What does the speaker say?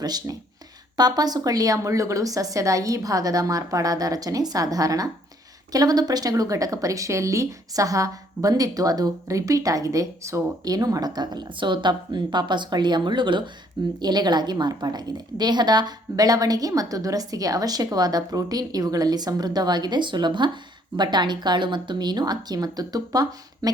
ಪ್ರಶ್ನೆ. ಪಾಪಾಸುಕಳ್ಳಿಯ ಮುಳ್ಳುಗಳು ಸಸ್ಯದ ಈ ಭಾಗದ ಮಾರ್ಪಾಡಾದ ರಚನೆ ಸಾಧಾರಣ. ಕೆಲವೊಂದು ಪ್ರಶ್ನೆಗಳು ಘಟಕ ಪರೀಕ್ಷೆಯಲ್ಲಿ ಸಹ ಬಂದಿತ್ತು, ಅದು ರಿಪೀಟ್ ಆಗಿದೆ. ಸೊ ಏನೂ ಮಾಡೋಕ್ಕಾಗಲ್ಲ. ಸೊ ಪಾಪಾಸುಕಳ್ಳಿಯ ಮುಳ್ಳುಗಳು ಎಲೆಗಳಾಗಿ ಮಾರ್ಪಾಡಾಗಿದೆ. ದೇಹದ ಬೆಳವಣಿಗೆ ಮತ್ತು ದುರಸ್ತಿಗೆ ಅವಶ್ಯಕವಾದ ಪ್ರೋಟೀನ್ ಇವುಗಳಲ್ಲಿ ಸಮೃದ್ಧವಾಗಿದೆ. ಸುಲಭ. ಬಟಾಣಿ ಕಾಳು ಮತ್ತು ಮೀನು, ಅಕ್ಕಿ ಮತ್ತು ತುಪ್ಪ.